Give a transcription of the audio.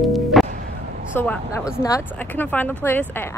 So wow, that was nuts. I couldn't find the place. I